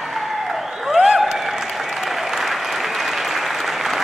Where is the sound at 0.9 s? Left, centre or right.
Centre.